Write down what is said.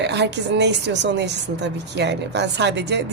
Herkesin ne istiyorsa onu yaşasın tabii ki yani. Ben sadece